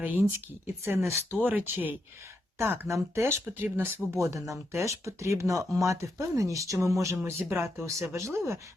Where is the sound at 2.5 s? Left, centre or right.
Right.